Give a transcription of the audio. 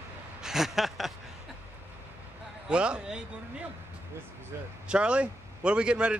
Well, Charlie, what are we getting ready